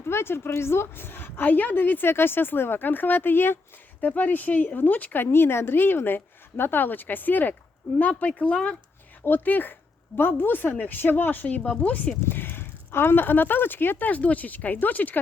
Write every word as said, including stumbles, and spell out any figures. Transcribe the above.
Вечір про Різдво. А я, дивіться, яка щаслива. Конхвети є. Тепер ще й внучка Ніни Андріївни, Наталочка Сірик, напекла отих бабусиних, ще вашої бабусі. А в На- а Наталочки є теж дочечка. І дочечка.